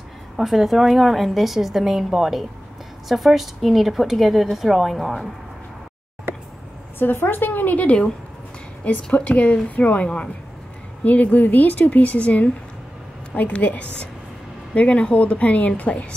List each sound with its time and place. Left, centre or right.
0.4 s a woman's voice: centre
7.0 s a woman's voice: left